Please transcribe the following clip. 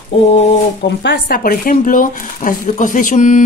O con pasta, por ejemplo, cocéis un